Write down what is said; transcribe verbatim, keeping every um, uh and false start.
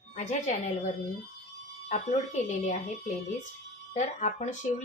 माझ्या चॅनलवर मी अपलोड केलेली आहे प्लेलिस्ट. तर आपण शिव.